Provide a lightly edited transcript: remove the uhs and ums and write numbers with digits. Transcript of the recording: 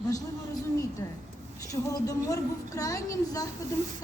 Важливо розуміти, що Голодомор був крайнім заходом.